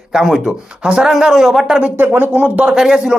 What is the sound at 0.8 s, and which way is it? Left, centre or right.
Speech, centre.